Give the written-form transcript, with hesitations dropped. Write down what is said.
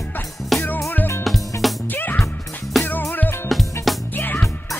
Get on up. Get up. Get on up. Get up.